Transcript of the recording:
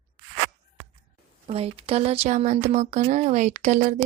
White colour చామంతి మొక్కను white కలర్ది.